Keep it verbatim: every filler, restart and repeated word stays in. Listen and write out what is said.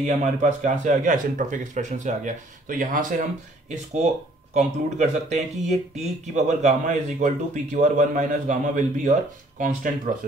ये हमारे पास कहाँ से आ गया, आइसेंट्रोपिक एक्सप्रेशन से आ गया। तो यहाँ से हम इसको कंक्लूड कर सकते हैं कि ये टी की power gamma is equal to P Q R one minus gamma will be your constant process.